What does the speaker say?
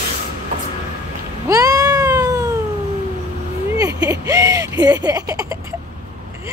Wow!